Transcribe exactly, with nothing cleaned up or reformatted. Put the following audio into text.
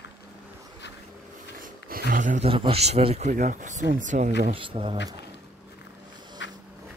Ali udara baš veliko i jako sunce, ali dobro, šta da radim.